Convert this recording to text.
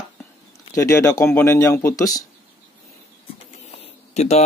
Jadi ada komponen yang putus. Kita